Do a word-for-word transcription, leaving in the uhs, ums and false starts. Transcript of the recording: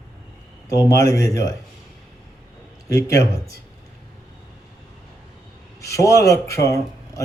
તો માળવે જવાય, એ કહેવત છે. સ્વરક્ષણ.